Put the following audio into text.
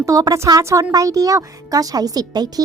ตัวประชาชนใบเดียว ก็ใช้สิทธิ์ได้ที่